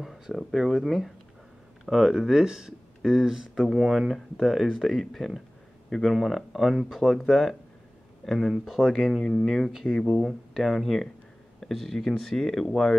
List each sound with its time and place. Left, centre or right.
0.0 s speech: centre